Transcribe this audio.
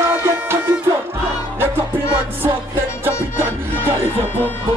Get cut it up. You copy man swag, then drop it on. Girl, if you boom boom.